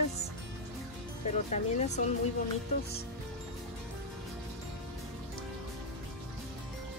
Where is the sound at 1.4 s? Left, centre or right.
Left.